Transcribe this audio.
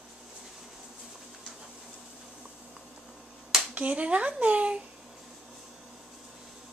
Get it on there.